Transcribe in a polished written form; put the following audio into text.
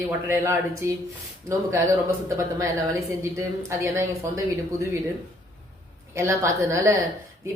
ஒட்டடையெல்லாம் அடித்து நோம்புக்காக ரொம்ப சுத்தபத்தமாக எல்லா வேலையும் செஞ்சுட்டு, அது ஏன்னா எங்கள் சொந்த வீடு, புது வீடு எல்லாம் பார்த்ததுனால.